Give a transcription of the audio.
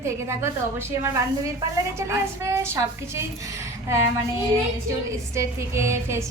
থেকে থাকো তো অবশ্যই আমার বান্ধবীর পার্লারে চলে আসবে। সব কিছুই মানে চুল স্ট্রেট থেকে।